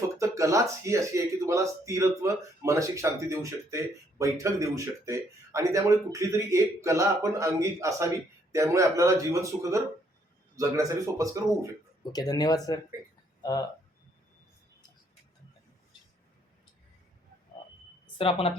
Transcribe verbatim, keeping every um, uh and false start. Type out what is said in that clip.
फक्त कलाच ही अशी आहे की तुम्हाला स्थिरत्व, मानसिक शांती देऊ शकते, बैठक देऊ शकते आणि त्यामुळे कुठली तरी एक कला आपण अंगी असावी, त्यामुळे आपल्याला जीवन सुखकर जगण्यासाठी सोपस्कर होऊ शकतं. ओके, धन्यवाद सर. अ, सर, आपण.